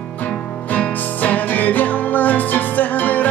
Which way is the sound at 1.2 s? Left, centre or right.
Left.